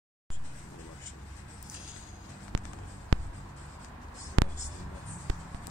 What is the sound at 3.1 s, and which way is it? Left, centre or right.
Writing, right.